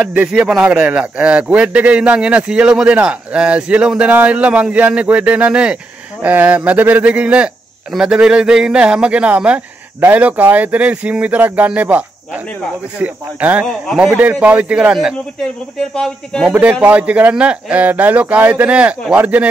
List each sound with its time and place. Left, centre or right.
0.0 s a man's voice: centre
13.0 s a man's voice: centre
16.8 s a man's voice: centre